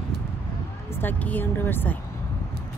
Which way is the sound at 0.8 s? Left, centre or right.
Left.